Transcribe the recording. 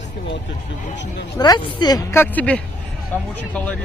Здрасте, как тебе? Там очень колоритно.